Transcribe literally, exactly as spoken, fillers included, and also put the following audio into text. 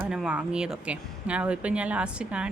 വാങ്ങിയതൊക്കെ. ഇപ്പം ഞാൻ ലാസ്റ്റ്.